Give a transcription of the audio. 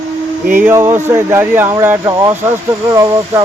এই অবস্থায় দাঁড়িয়ে আমরা একটা অস্বাস্থ্যকর অবস্থা।